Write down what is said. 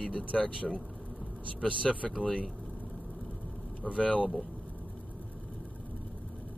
Detection specifically available.